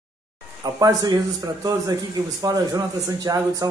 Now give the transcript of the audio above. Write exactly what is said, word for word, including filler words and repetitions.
A paz do Senhor Jesus para todos, aqui que vos fala é Jonathan Santiago de Salvador.